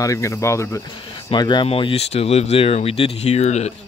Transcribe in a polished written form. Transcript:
Not even gonna bother, but my grandma used to live there, and we did hear that.